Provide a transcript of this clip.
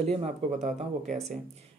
चलिए मैं आपको बताता हूँ वो कैसे।